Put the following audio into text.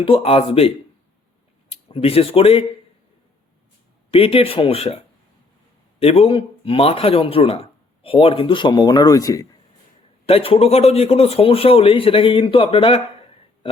আসবে। বিশেষ করে পেটের সমস্যা এবং মাথা যন্ত্রণা হওয়ার কিন্তু সম্ভাবনা রয়েছে। তাই ছোটোখাটো যে কোনো সমস্যা হলেই সেটাকে কিন্তু আপনারা